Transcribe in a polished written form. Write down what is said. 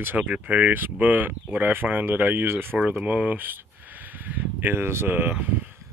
Help your pace, but what I find that I use it for the most is